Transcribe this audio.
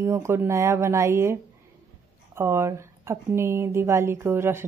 को नया बनाइए और अपनी दिवाली को रोशन।